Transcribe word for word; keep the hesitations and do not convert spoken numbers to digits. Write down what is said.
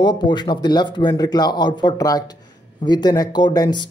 Portion of the left ventricular outflow tract with an echodense.